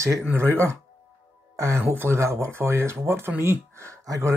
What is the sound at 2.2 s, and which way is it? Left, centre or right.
Speech, right.